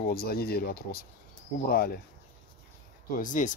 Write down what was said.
Вот за неделю отрос. Убрали. То есть здесь.